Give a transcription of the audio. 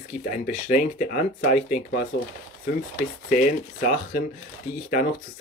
Es gibt eine beschränkte Anzahl, ich denke mal so 5 bis 10 Sachen, die ich da noch